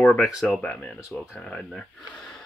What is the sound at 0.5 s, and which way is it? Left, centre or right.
Speech, left.